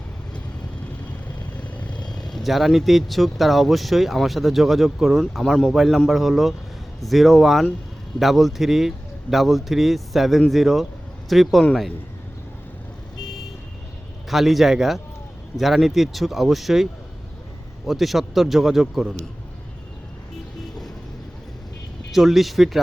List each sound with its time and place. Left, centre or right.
1.6 s vehicle: centre
2.0 s speech: centre
14.3 s speech: centre
22.1 s speech: centre